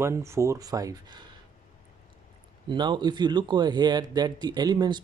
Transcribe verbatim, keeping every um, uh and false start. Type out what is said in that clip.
one four five. Now if you look over here that the elements